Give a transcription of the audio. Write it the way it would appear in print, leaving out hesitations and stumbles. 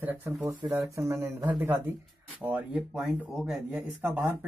Friction force की direction मैंने इधर दिखा दी और ये पॉइंट ओ कह दिया। इसका बाहर।